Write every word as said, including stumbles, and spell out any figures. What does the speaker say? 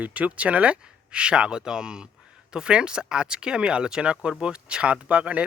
YouTube চ্যানেলে স্বাগতম। তো ফ্রেন্ডস, আজকে আমি আলোচনা করব ছাদ বাগানের।